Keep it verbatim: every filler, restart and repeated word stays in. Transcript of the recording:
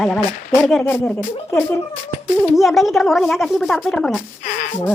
വാ വാ, കേറി കേറി കേറി കേറി കേറി കേറി കേറി. നീ- നീ എവിടെയെങ്കിലും കിടന്ന് ഉറങ്ങ്, ഞാൻ കട്ടിൽ പോയിട്ട് അവിടെ പോയി കിടന്നുറങ്ങാം. അയ്യോ.